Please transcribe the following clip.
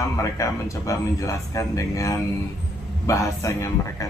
Mereka mencoba menjelaskan dengan bahasanya mereka.